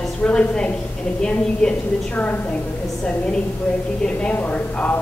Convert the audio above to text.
Just really think, and again, you get to the churn thing, because so many, well, if you get it mail order, all